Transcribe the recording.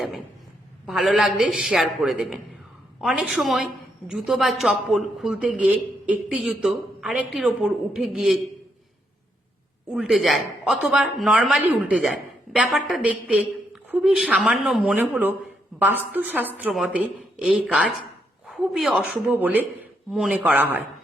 যাবেন। ভালো লাগলে শেয়ার করে দেবেন। অনেক সময় জুতো বা চপ্পল খুলতে গিয়ে একটি জুতো আরেকটির ওপর উঠে গিয়ে উল্টে যায় অথবা নর্মালি উল্টে যায়। ব্যাপারটা দেখতে খুবই সামান্য মনে হলো বাস্তুশাস্ত্র মতে এই কাজ খুবই অশুভ বলে মনে করা হয়।